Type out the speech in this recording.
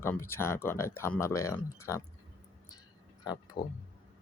กัมพูชาก็ได้ทำมาแล้วนะครับ ครับผม